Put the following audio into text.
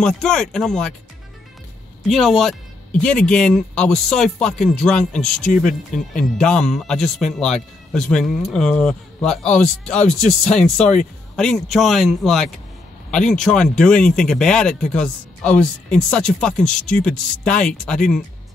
My throat. And I'm like, you know what? Yet again, I was so fucking drunk and stupid and dumb. I just went like, I was just saying sorry. I didn't try and do anything about it because I was in such a fucking stupid state. I didn't.